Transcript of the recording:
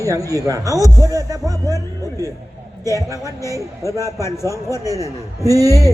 อย่างอีกล่ะ เอาเพิ่นเอิ้นแต่พ่อเพิ่น โอ้ย แจกรางวัลไง เพิ่นว่าปั่นสองคนนี่น่ะ พี่